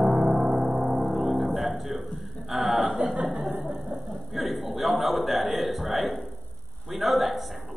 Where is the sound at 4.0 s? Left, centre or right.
Centre.